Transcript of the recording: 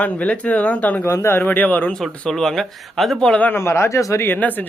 விளைச்சதை தான் தனக்கு வந்து அறுவடையாக வரும்னு சொல்லிட்டு சொல்லுவாங்க. அது போல தான் நம்ம ராஜேஸ்வரி என்ன செஞ்ச.